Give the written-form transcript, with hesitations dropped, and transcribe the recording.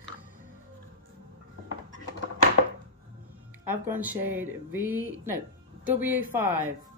I've gone shade W5.